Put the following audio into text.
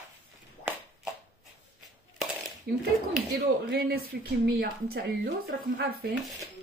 يمكن لكم ديروا غير نصف الكمية نتاع اللوز، راكم عارفين.